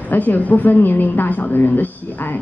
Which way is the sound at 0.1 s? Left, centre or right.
Left.